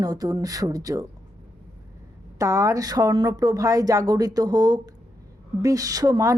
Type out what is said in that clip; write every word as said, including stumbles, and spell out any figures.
নতুন সূর্য, তার স্বর্ণপ্রভায় জাগরিত হোক বিশ্বমান।